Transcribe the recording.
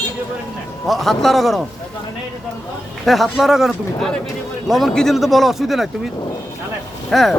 হাত লাড়ো কেন? হ্যাঁ, হাত লাড়ো কেন তুমি? লবণ কি জন্য তো বলো, অসুবিধা নাই তুমি। হ্যাঁ।